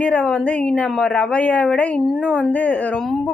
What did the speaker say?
ரவை வந்து நம்ம ரவையை விட இன்னும் வந்து ரொம்ப.